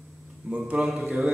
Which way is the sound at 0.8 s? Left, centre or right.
Centre.